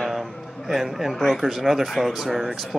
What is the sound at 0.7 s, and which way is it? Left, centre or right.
Speech, centre.